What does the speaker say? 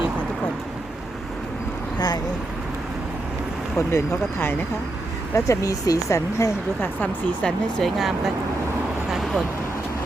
ค่ะทุกคน ถ่าย คนอื่นเขาก็ถ่ายนะคะ แล้วจะมีสีสันให้ดูค่ะทำสีสันให้สวยงามไป นะคะทุกคน